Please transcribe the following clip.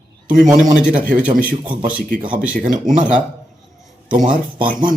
তুমি মনে মনে যেটা ভেবেছো আমি শিক্ষক বা শিক্ষিকা হবে, সেখানে ওনারা তোমার পার্মানেন্ট।